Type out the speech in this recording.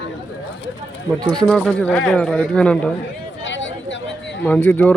మరి చూస్తున్నారు ఫ్రెండ్స్, ఇవైతే రైతువేనంట. మంచి జోరు.